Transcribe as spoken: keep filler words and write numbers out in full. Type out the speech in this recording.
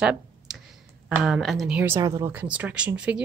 Um, and then here's our little construction figure.